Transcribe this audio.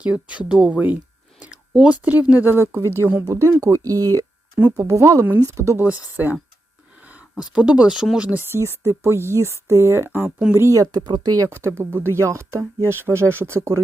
Такий от чудовий острів недалеко від його будинку, і ми побували, мені сподобалось все. Сподобалось, що можна сісти, поїсти, помріяти про те, як в тебе буде яхта. Я ж вважаю, що це корисно.